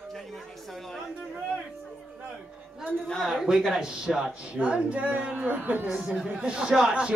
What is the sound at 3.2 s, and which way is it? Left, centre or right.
A woman's voice, centre.